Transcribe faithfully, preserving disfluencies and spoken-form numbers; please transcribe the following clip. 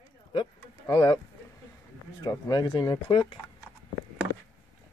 Yep, all out. Let's drop the magazine real quick.